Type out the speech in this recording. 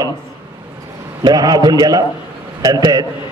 ᱱᱚᱣᱟ ᱦᱟᱸᱜ ᱵᱚᱱ ᱧᱮᱞᱟ ᱮᱱᱛᱮ᱾